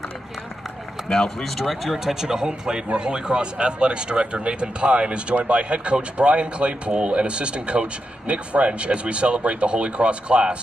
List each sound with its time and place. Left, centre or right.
1.1 s speech: centre
1.6 s speech: centre; by 10.6 s right